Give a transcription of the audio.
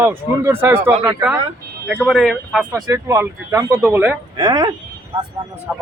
সুন্দর সাইজ তো আপনারটা, একেবারে ফার্স্ট ক্লাস কোয়ালিটির। দাম কত বলে? হ্যাঁ।